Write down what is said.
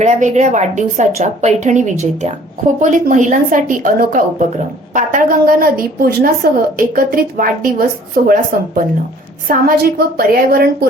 वेगळ्या वेगळ्या वाढदिवसाच्या पैठणी विजेत्या. खोपोलीत महिलांसाठी अनोखा उपक्रम. पाताळगंगा नदी पूजनासह एकत्रित वाढदिवस सोहळा संपन्न. सामाजिक व पर्यावरणपूरक.